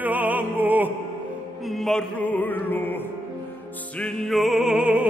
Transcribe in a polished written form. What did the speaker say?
Marullo, signore.